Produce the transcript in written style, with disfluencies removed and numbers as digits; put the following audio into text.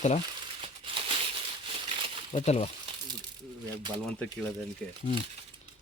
ಗೊತ್ತಲ್ಲ, ಗೊತ್ತಲ್ವಾ? ಬಲವಂತ ಕೇಳೋದಕ್ಕೆ. ಹ್ಞೂ.